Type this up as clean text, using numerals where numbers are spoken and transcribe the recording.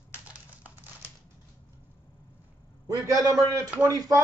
We've got number 25.